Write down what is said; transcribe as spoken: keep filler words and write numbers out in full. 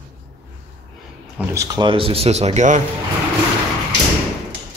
I'll just close this as I go.